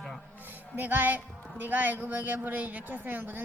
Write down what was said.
네가 애굽에게 불을 일으켰으면 모든.